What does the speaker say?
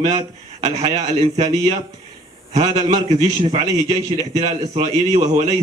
الحياة الإنسانية. هذا المركز يشرف عليه جيش الاحتلال الإسرائيلي، وهو ليس.